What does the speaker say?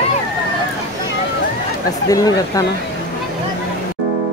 बस दिल नहीं करता ना।